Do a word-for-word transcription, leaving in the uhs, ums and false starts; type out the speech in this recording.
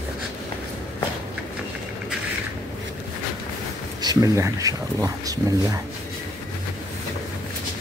بسم الله ما شاء الله، بسم الله.